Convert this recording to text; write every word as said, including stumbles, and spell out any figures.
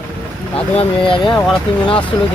তাতে আমি ওরা তিনজন আসছিল।